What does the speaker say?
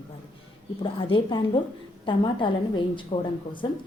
ఇప్పుడు అదే ప్యాన్లో టమాటాలను వేయించుకోవడం కోసం.